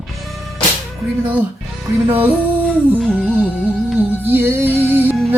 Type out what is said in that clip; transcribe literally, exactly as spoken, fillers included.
Criminal, criminal, yeah.